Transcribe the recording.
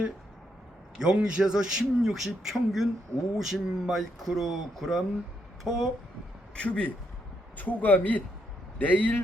0시에서 16시 평균 50마이크로그램 per cubic 초과 및 내일.